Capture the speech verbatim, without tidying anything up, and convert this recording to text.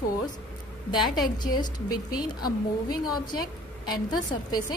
Force that exists between a moving object and the surface.